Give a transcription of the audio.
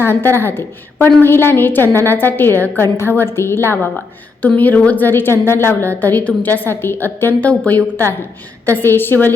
शांत राहते. पण महिलांनी चंदनाचा टिळक कंठावरती लावावा. तुम्ही रोज जरी चंदन लावलं तरी तुमच्यासाठी अत्यंत उपयुक्त आहे. तसे शिवलिंग.